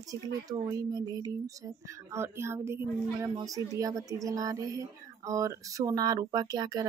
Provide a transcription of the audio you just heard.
के लिए, तो वही मैं दे रही हूँ शायद। और यहाँ पे देखिए मेरा मौसी दिया बत्ती जला रहे हैं और सोना रूपा क्या कर।